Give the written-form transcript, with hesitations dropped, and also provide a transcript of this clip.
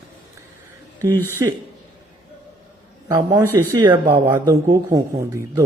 ဒီ8နောက်ပေါင်း8 8ရဲ့ပါဝါ3 9ခွန်ခွန်ဒီ3။